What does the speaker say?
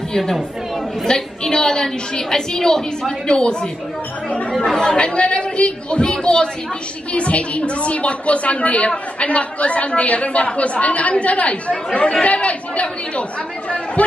Here now. Like, in all honesty, as you know, he's a bit nosy. And wherever he goes, he sticks his head in to see what goes on there, and what goes on there, and what goes on. And they're right. They're right, is that what he does? But